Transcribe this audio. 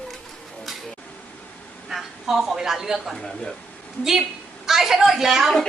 อ่ะพ่อขอเวลาเลือกก่อน เวลาเลือก หยิบอายแชโดว์อีกแล้ว